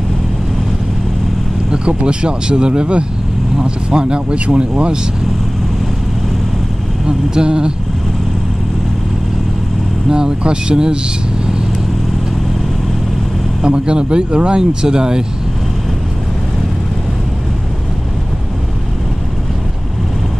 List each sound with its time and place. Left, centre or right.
1.7 s speech: right
7.1 s speech: centre
10.0 s speech: right
13.7 s speech: right